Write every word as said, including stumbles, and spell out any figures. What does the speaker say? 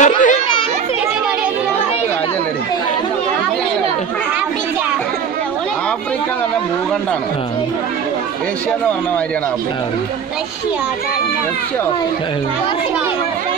രാജ്യമല്ലേടി. Africa എന്ന് പറഞ്ഞ ഭൂഖണ്ഡാണ്. Asia എന്ന് പറഞ്ഞ മാതിരിയാണ് ആഫ്രിക്ക. റഷ്യ.